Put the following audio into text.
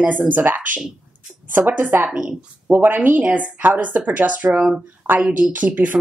Mechanisms of action. So what does that mean? Well, what I mean is, how does the progesterone IUD keep you from